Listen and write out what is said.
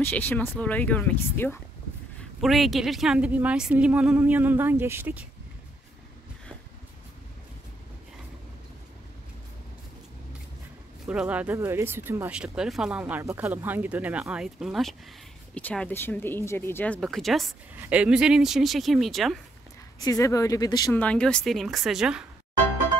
Eşim asıl orayı görmek istiyor. Buraya gelirken de bir Mersin limanının yanından geçtik. Buralarda böyle sütun başlıkları falan var. Bakalım hangi döneme ait bunlar. İçeride şimdi inceleyeceğiz, bakacağız. Müzenin içini çekemeyeceğim. Size böyle bir dışından göstereyim kısaca.